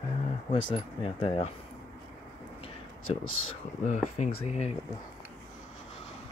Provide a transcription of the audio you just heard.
Where's the... Yeah, there they are. So it's got the things here, got the